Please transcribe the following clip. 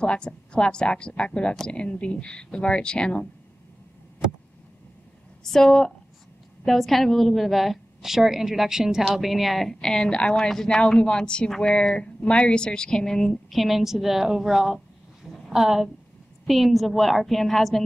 collapsed aqueduct in the Vivarit Channel. So that was kind of a little bit of a short introduction to Albania, and I wanted to now move on to where my research came into the overall themes of what RPM has been